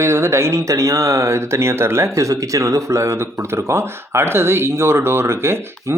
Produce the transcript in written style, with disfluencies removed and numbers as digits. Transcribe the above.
இது வந்து டைனிங் தனியாக, இது தனியாக தரல. ஸோ கிச்சன் வந்து ஃபுல்லாகவே வந்து கொடுத்துருக்கோம். அடுத்தது இங்கே ஒரு டோர் இருக்குது.